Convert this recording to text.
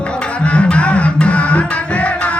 தனானாம் நானே.